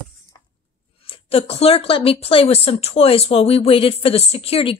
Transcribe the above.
The clerk let me play with some toys while we waited for the security